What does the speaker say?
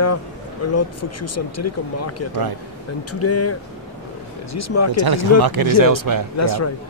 A lot focused on telecom market. Right. And today, this market The telecom market is elsewhere. That's right.